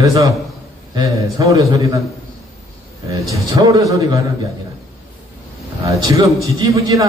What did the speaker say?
그래서 서울의 소리는 서울의 소리가 하는 게 아니라 지금 지지부진한.